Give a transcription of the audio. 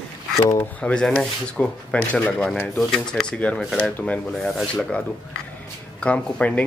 तो अभी जाना है, इसको पंचर लगवाना है। 2 दिन से ऐसे घर में खड़ा है, तो मैंने बोला यार आज लगा दूँ, काम को पेंडिंग।